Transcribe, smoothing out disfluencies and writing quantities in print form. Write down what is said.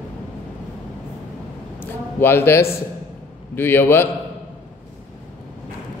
Walters, do your work.